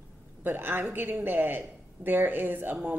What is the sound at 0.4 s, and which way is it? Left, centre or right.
Speech, right.